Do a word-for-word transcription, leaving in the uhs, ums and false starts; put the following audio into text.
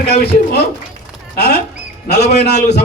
ఆ విషయము? ఆ? నలభై నాలుగు.